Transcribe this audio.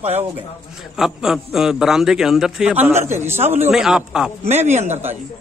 पाया वो गया। आप बरामदे के अंदर थे या अंदर थे जी, सब लोग। नहीं, आप मैं भी अंदर था जी।